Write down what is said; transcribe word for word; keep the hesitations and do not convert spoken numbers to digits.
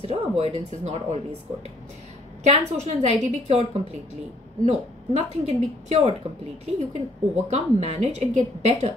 Avoidance is not always good. Can social anxiety be cured completely? No, nothing can be cured completely. You can overcome, manage and get better.